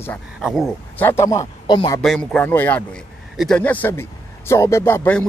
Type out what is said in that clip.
Ahorow saa tam a ɔma aban mu koraa na ɔyɛ adɔeɛ. Ɛti ɛnyɛ sɛbi sɛ ɔbɛba aban mu.